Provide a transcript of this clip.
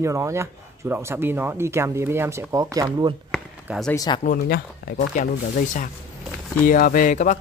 Cho nó nhá, chủ động sạc pin nó đi kèm thì bên em sẽ có kèm luôn cả dây sạc luôn nhá. Đấy, có kèm luôn cả dây sạc. Thì về các bác.